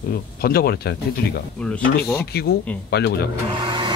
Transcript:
번져버렸잖아요, 테두리가. 물로 식히고. 말려보자고요.